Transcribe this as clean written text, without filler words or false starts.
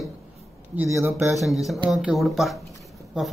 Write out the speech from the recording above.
இது ஏதோ fashion கீஷன், okay விடுப்பா.